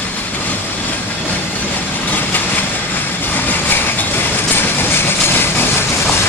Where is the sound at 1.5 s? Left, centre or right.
Left.